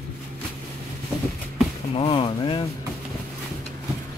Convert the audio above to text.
Come on, man.